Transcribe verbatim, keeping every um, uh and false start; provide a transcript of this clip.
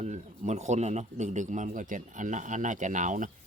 เหมือนคนอะเนาะดึกๆมันก็จะอันน่าอันน่าจะหนาวนะ